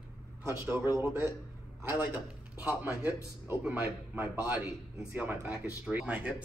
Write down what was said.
Hunched over a little bit. I like to pop my hips, open my body. You can see how my back is straight. My hips.